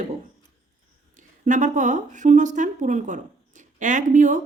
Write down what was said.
Number ক, শূন্যস্থান পূরণ করো। 1 বিয়োগ।